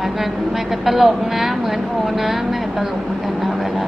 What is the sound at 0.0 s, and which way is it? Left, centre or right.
A woman's voice, centre.